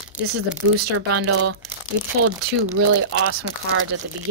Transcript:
This is the booster bundle. We pulled two really awesome cards at the beginning.